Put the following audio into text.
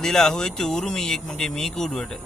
දීලා අහුවෙච්ච ඌරු මීයෙක් මගේ මී කූඩුවට.